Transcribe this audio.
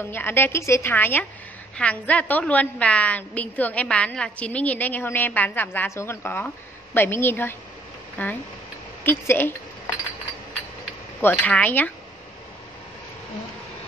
Ở đây kích rễ Thái nhá. Hàng rất là tốt luôn. Và bình thường em bán là 90.000 đây, ngày hôm nay em bán giảm giá xuống còn có 70.000 thôi. Đấy. Kích rễ của Thái nhá.